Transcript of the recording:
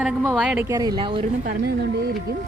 നടക്കുമ്പോൾ വായടയ്ക്കാറില്ല, ഓരോന്നും പറഞ്ഞു നിന്നുകൊണ്ടേയിരിക്കും.